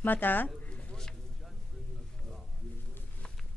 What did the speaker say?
また、